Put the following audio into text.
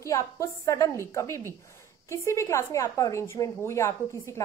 कि आपको सडनली कभी भी किसी भी क्लास में आपका अरेंजमेंट हो या आपको किसी क्लास।